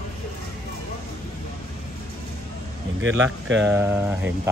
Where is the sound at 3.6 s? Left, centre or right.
Centre.